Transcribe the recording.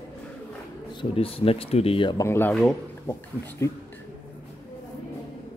So this is next to the Bangla Road walking street.